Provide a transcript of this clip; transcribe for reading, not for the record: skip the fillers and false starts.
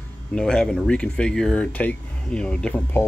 No having to reconfigure, take, you know, different pole.